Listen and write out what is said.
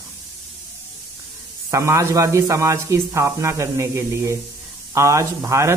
समाजवादी समाज की स्थापना करने के लिए। आज भारत।